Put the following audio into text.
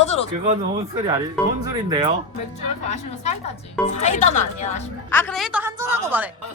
그건 혼술이 아니 혼술인데요. 맥주 이렇게 마시면 사이다지. 사이다는 아니야. 아, 그래, 일단 한잔하고 말해.